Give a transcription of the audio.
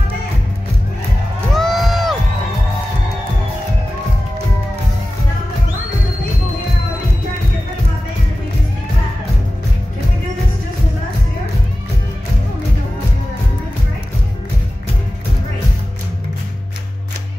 Band. Now, if there were hundreds of people here, I would be trying to get rid of my band and we'd just be clapping. Can we do this just with us here? I don't need no fucking other hundreds, right? Great.